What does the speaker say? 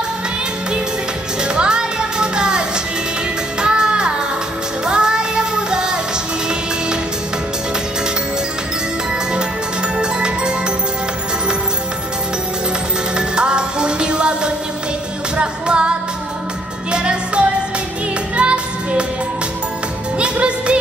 Птицы, желаем удачи, желаем удачи. Окуни ладони в летнюю прохладу, где росой звенит рассвет. Не грусти.